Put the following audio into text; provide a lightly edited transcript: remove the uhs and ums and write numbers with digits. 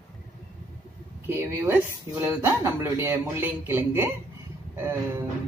Okay viewers, இவ்வளவு தான் நம்மளுடைய முள்ளிங்கிழங்கு.